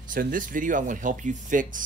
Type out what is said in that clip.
So in this video, I'm going to help you fix